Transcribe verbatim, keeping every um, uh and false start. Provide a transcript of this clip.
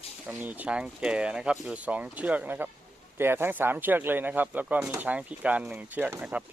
ก็มีช้างแก่นะครับอยู่สองเชือกนะครับ แก่ทั้งสามเชือกเลยนะครับ แล้วก็มีช้างพิการหนึ่งเชือกนะครับ